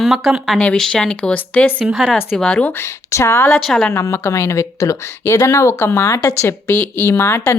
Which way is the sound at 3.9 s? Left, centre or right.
Left.